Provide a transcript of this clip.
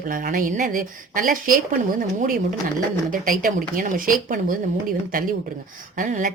ஆனால் என்னது, நல்லா ஷேக் பண்ணும்போது இந்த மூடியை மட்டும் நல்லா இந்த மாதிரி டைட்டாக முடிக்குங்க. நம்ம ஷேக் பண்ணும்போது இந்த மூடி வந்து தள்ளி விட்டுருங்க. அதனால் நல்லா.